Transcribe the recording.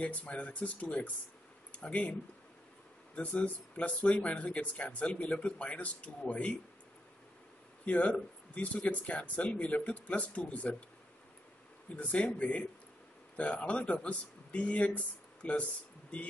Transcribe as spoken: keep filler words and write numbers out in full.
X minus x is two x. Again, this is plus y minus y gets cancelled. We left with minus two y. Here, these two gets cancelled. We left with plus two z. In the same way, the another term is dx plus dy.